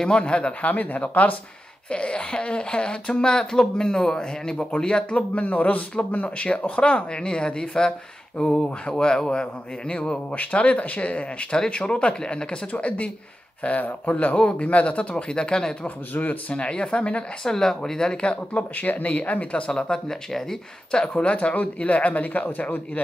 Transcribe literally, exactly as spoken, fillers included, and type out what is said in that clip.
الليمون هذا الحامض هذا القارص، ثم اطلب منه يعني بقوليات، طلب منه رز، طلب منه أشياء أخرى، يعني هذه ف و و يعني واشترط اشترط شروطك لأنك ستؤدي. فقل له بماذا تطبخ، إذا كان يطبخ بالزيوت الصناعية فمن الأحسن لا، ولذلك اطلب أشياء نيئة مثل سلطات، مثل الأشياء هذه تأكلها، تعود إلى عملك أو تعود إلى.